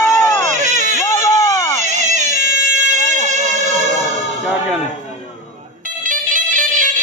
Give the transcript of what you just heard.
क्या कहने।